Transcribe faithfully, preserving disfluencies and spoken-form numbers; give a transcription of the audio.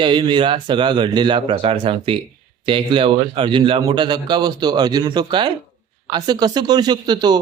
त्यावेळी मीरा सगळा घडलेला प्रकार सांगते. ते ऐकल्यावर अर्जुनला मोठा धक्का बसतो. अर्जुन म्हणतो, काय, असं कसं करू शकतो तो?